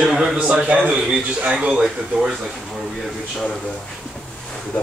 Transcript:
What we can do is we just angle like the doors like where we get a good shot of the.